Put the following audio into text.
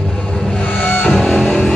(no speech)